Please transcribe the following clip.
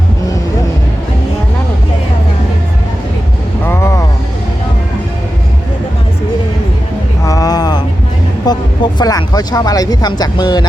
อืม นั่นหนู อ๋อ เพื่อจะมาซื้อเอง อ๋อ พวกฝรั่งเขาชอบอะไรที่ทำจากมือนะ